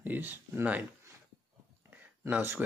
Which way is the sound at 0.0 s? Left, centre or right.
Right.